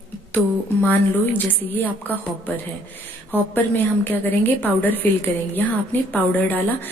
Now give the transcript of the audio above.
तो मान लो जैसे ये आपका हॉपर है, हॉपर में हम क्या करेंगे, पाउडर फिल करेंगे। यहाँ आपने पाउडर डाला।